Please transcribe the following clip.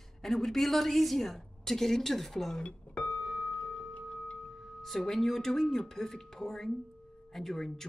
And it would be a lot easier to get into the flow. So when you're doing your perfect pouring and you're enjoying